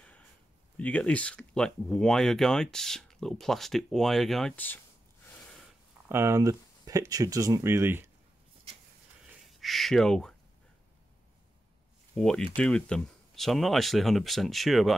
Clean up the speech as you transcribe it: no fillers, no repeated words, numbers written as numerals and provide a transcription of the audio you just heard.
But you get these like wire guides, little plastic wire guides, and the picture doesn't really show what you do with them. So I'm not actually 100% sure, but